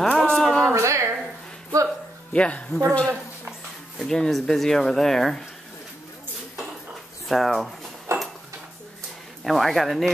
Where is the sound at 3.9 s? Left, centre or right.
Centre.